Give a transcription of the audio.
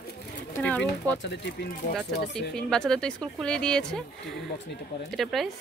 এখানে আরো বাচ্চাদের টিফিন বক্স, বাচ্চাদের টিফিন, বাচ্চাদের তো স্কুল খুলে দিয়েছে, টিফিন বক্স নিতে পারেন। এটা প্রাইস?